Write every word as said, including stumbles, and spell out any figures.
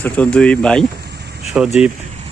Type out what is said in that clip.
ছোট দুই ভাই সজীব।